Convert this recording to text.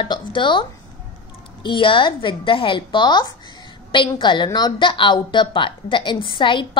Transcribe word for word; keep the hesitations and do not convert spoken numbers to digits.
Of the ear with the help of pink color, not the outer part, the inside part.